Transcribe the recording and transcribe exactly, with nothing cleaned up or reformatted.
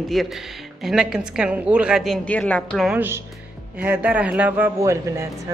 ندير هنا كنت كنقول غادي ندير la plonge. هذا راه لافابو البنات.